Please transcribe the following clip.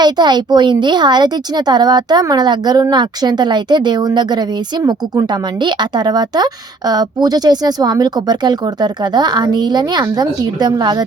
అయితే అయిపోయింది. హారతి ఇచ్చిన తర్వాత మన దగ్గర ఉన్న అక్షంతలు అయితే దేవుని దగ్గర వేసి మొక్కుకుంటామండి. ఆ తర్వాత పూజ చేసిన స్వామిలు కొబ్బరికాయలు కొడతారు కదా, ఆ నీళ్ళని అందరం తీర్థం లాగా.